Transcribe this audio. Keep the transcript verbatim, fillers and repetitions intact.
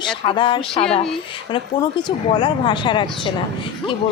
সাদা আর সাদা, মানে কোনো কিছু বলার ভাষা রাখছে না, কি বল।